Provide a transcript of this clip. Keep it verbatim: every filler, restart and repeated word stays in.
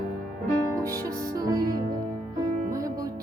У щасливе майбуття.